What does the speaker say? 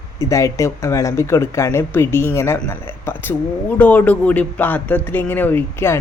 ഇതായിട്ട് വിളമ്പി കൊടുക്കുകയാണ്. പിടി ഇങ്ങനെ നല്ല ചൂടോടുകൂടി പാത്രത്തിലിങ്ങനെ ഒഴിക്കുകയാണ്.